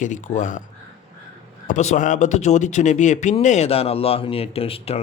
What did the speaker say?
നമസ്കരിക്കുക. അപ്പോൾ സ്വഹാബത്ത് ചോദിച്ചു, നബിയെ പിന്നെ ഏതാണ് അള്ളാഹുവിന് ഏറ്റവും ഇഷ്ടമുള്ള?